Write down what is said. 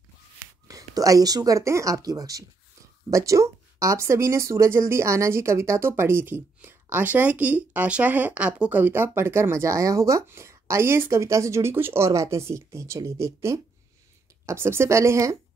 तो आइए शुरू करते हैं आपकी वर्कशीट। बच्चों, आप सभी ने सूरज जल्दी आना जी कविता तो पढ़ी थी। आशा है आपको कविता पढ़कर मजा आया होगा। आइए इस कविता से जुड़ी कुछ और बातें सीखते हैं। चलिए देखते हैं। अब सबसे पहले है।